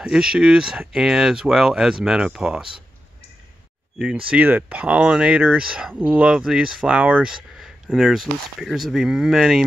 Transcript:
issues as well as menopause. You can see that pollinators love these flowers, and there's appears to be many,